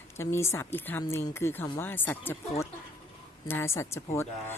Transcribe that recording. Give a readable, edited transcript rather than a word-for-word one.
จะมีศัพท์อีกคำหนึ่งคือคำว่าสัจพจน์ นะสัจพจน์